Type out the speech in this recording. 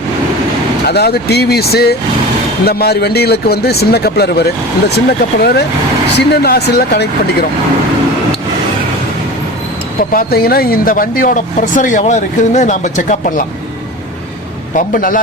அதாவது டிவிஸு இந்த மாதிரி வண்டிகளுக்கு வந்து சின்ன கப்ளர் வரும். இந்த சின்ன கப்ளர் சின்ன நாசிலில் கனெக்ட் பண்ணிக்கிறோம். இப்போ பார்த்தீங்கன்னா இந்த வண்டியோட ப்ரெஷர் எவ்வளோ இருக்குதுன்னு நம்ம செக்அப் பண்ணலாம். பம்பு நல்லா.